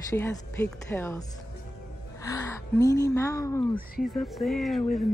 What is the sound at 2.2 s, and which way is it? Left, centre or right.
A woman's voice, centre.